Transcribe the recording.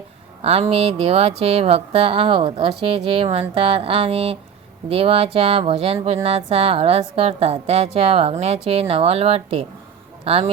आम्ही देवाचे भक्त आहोत असे जे म्हणतात आणि देवाच्या भजनपूजनाचा आळस करतात, त्याच्या वागण्याचे नवल वाटते. आम्ही.